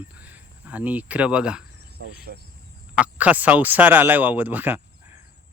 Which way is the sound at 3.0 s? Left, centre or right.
Centre.